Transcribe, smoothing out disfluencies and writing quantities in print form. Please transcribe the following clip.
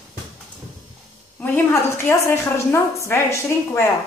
المهم هذا القياس غيخرجنا 27 كويره.